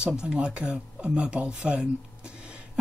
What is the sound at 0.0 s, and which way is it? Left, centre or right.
Speech, centre.